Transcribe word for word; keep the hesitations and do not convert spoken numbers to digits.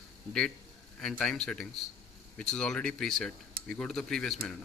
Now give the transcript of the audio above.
Date and time settings, which is already preset. We go to the previous menu now.